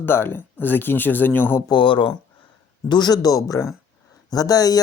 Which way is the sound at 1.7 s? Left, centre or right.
Left.